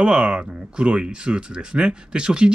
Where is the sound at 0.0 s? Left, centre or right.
Right.